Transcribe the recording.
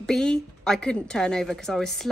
B, I couldn't turn over because I was